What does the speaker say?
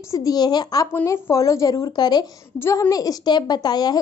दिए हैं, आप उन्हें फॉलो ज़रूर करें। जो हमने स्टेप बताया है।